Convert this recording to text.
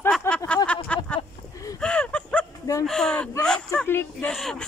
Don't forget to click the